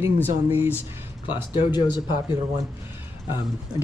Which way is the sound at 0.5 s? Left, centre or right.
Right.